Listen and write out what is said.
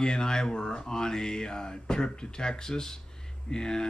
And I were on a trip to Texas, and